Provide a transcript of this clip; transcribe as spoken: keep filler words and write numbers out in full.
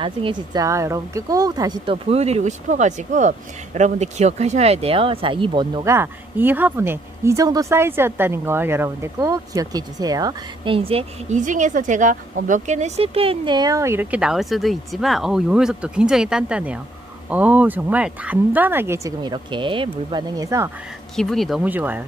나중에 진짜 여러분께 꼭 다시 또 보여드리고 싶어가지고 여러분들 기억하셔야 돼요. 자, 이 먼로가 이 화분에 이 정도 사이즈였다는 걸 여러분들 꼭 기억해 주세요. 네, 이제 이 중에서 제가 몇 개는 실패했네요 이렇게 나올 수도 있지만, 어, 요 녀석도 굉장히 단단해요. 어, 정말 단단하게 지금 이렇게 물 반응해서 기분이 너무 좋아요.